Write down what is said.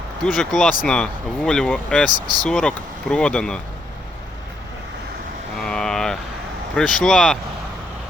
Дуже класна Volvo S40 продана. Прийшла.